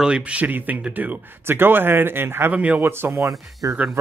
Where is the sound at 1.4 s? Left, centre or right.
Right.